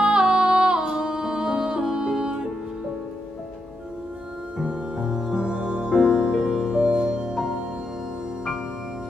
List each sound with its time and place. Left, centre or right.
0.0 s music: centre
4.6 s music: centre